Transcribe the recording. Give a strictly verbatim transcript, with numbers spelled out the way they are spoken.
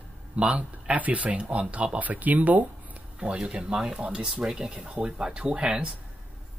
Mount everything on top of a gimbal, or you can mount it on this rig and can hold it by two hands.